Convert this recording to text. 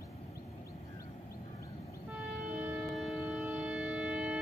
(no speech)